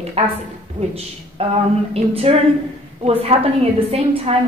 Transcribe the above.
Acid, which in turn was happening at the same time.